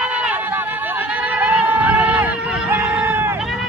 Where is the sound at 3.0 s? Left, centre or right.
Right.